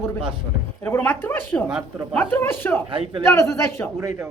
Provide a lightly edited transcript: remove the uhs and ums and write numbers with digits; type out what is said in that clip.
পড়বে? 500 টাকা। এটা পড়বে মাত্র 500। মাত্র। মাত্র 500। হাই পেলে জান আছে 400। উড়াইতে।